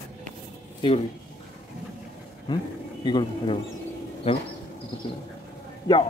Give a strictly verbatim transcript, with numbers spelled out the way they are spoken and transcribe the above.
কী করবি? হুম, কী করবি? দেখো দেখো কী করছে দেখো।